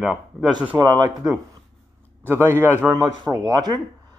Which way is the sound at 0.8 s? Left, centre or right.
Right.